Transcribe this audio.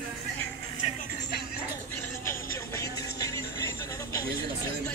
Que es de la Ciudad de México.